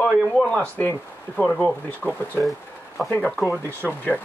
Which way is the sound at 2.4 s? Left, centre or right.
Centre.